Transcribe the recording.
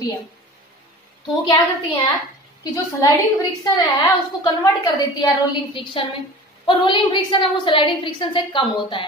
है। तो वो क्या करती है कि जो स्लाइडिंग फ्रिक्शन है उसको कन्वर्ट कर देती है रोलिंग फ्रिक्शन में, और रोलिंग फ्रिक्शन है वो स्लाइडिंग फ्रिक्शन से कम होता है।